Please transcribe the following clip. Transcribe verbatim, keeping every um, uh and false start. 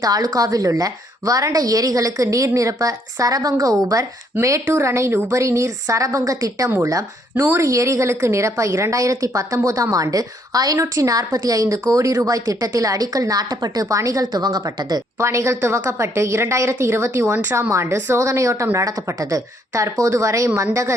தாலுகாவில் உள்ள வறண்ட ஏரிகளுக்கு நீர் நிரப்ப சரபங்க உபர் மேட்டூர் அணை உபரி நீர் சரபங்க திட்டம் மூலம் நூறு ஏரிகளுக்கு நிரப்ப இரண்டாயிரத்தி பத்தொன்பதாம் ஆண்டு ஐநூற்றி நாற்பத்தி ஐந்து கோடி ரூபாய் திட்டத்தில் அடிக்கல் நாட்டப்பட்டு பணிகள் துவங்கப்பட்டது. பணிகள் துவக்கப்பட்டு இரண்டாயிரத்தி இருபத்தி ஒன்றாம் ஆண்டு சோதனையோட்டம் நடத்தப்பட்டது. தற்போது வரை மந்தக.